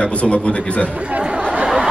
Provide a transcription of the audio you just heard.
Kun sulla on kuitenkin se.